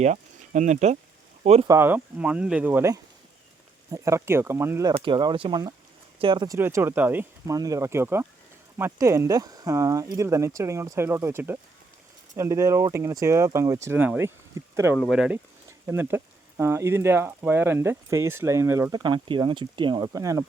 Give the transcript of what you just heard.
എന്നിട്ട് ഒരു ഭാഗം മണ്ണിൽ ഇതുപോലെ ഇറക്കി വെക്കുക, മണ്ണിൽ ഇറക്കി വെക്കുക. അവിടെ ഇച്ചിരി മണ്ണ് ചേർത്ത് ഇച്ചിരി വെച്ച് കൊടുത്താൽ മതി. മണ്ണിൽ ഇറക്കി വെക്കുക. മറ്റേ എന്റെ ഇതിൽ തന്നെ ഇച്ചിരി ഇങ്ങോട്ട് സൈഡിലോട്ട് വെച്ചിട്ട് രണ്ട് ഇതിലോട്ട് ഇങ്ങനെ ചേർത്ത് അങ്ങ് വെച്ചിരുന്നാൽ മതി. ഇത്രയേ ഉള്ളൂ പരിപാടി. എന്നിട്ട് ഇതിന്റെ ആ വയറിന്റെ ഫേസ് ലൈനിലോട്ട് കണക്ട് ചെയ്ത് അങ്ങ് ചുറ്റി അങ്ങ് വെക്കുക. ഞാൻ.